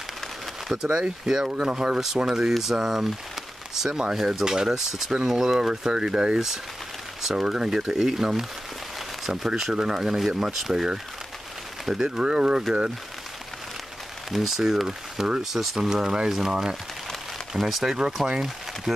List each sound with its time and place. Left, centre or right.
0.8 s speech: right
9.6 s speech: centre
14.6 s speech: centre